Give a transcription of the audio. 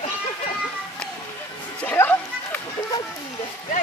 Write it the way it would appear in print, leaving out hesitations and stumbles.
진짜요? 무슨 사진인데?